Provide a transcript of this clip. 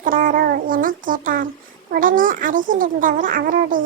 இருக்கிறாரோ என கேட்டார். உடனே அருகில் இருந்தவர் அவருடைய